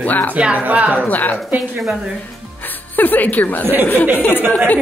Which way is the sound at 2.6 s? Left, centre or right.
Left.